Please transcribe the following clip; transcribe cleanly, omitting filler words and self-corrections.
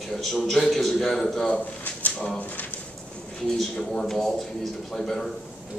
Catch. So Jake is a guy that he needs to get more involved. He needs to play better.